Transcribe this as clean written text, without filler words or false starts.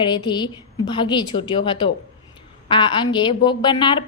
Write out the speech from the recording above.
સ્થળેથી ભાગી છૂટ્યો હતો. આ અંગે ભોગ બનનાર